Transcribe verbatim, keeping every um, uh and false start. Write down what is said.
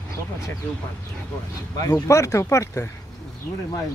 Popatrz, jakie uparte. Popatrz. Mają No uparte, uparte. Z góry mają.